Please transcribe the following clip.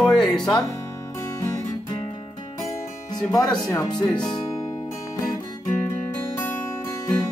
Aí, sabe? Simbora assim, ó, pra vocês.